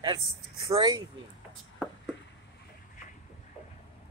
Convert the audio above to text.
That's crazy.